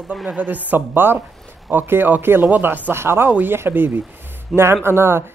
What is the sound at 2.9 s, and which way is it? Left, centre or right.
Speech, right.